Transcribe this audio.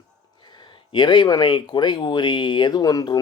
இறைவனை குறைகூறி எது ஒன்றும்.